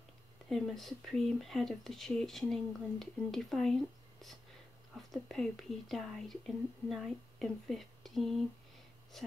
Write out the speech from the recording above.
Him as supreme head of the Church in England. In defiance of the Pope, he died in 15.